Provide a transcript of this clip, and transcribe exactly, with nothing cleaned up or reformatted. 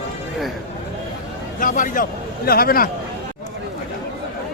যাও, বাড়ি যাও, হবে না।